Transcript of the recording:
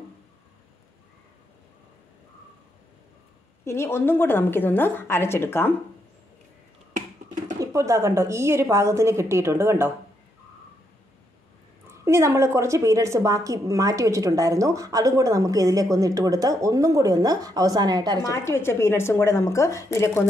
ഇനി ഒന്നും കൂടെ നമുക്കിതൊന്ന് അരച്ചെടുക്കാം. ഇപ്പോൾ ഇതാ കണ്ടോ, ഈ ഒരു പാകത്തിന് കിട്ടിയിട്ടുണ്ട് കണ്ടോ. ഇനി നമ്മൾ കുറച്ച് പീനട്ട്സ് ബാക്കി മാറ്റി വെച്ചിട്ടുണ്ടായിരുന്നു, അതും കൂടെ നമുക്ക് ഇതിലേക്കൊന്ന് ഇട്ട് കൊടുത്ത് ഒന്നും കൂടി ഒന്ന് അവസാനമായിട്ട് മാറ്റി വെച്ച പീനട്ട്സും കൂടെ നമുക്ക് ഇതിലേക്കൊന്ന്